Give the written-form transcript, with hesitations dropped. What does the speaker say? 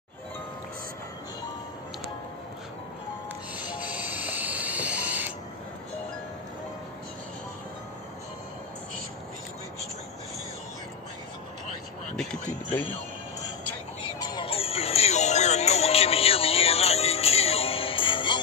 Lick your titty, baby. Take me to an open field where no one can hear me and I get killed.